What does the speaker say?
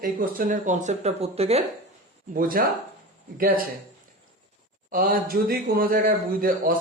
এই কোশ্চেনের কনসেপ্টটা প্রত্যেকের বোঝা গেছে। আর যদি কোনো জায়গায় বুঝতে